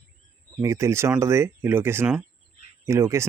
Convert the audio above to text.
మీకు తెలిసే ఉంటుంది ఈ లొకేషను. ఈ లొకేషన్.